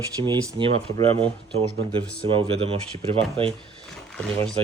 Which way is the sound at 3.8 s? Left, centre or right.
Centre.